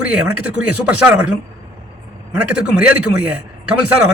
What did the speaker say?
வணக்கத்திற்குரிய super star அவர்களும், வணக்கத்திற்கும் மரியாதைக்கும் உரிய கமல் சார்.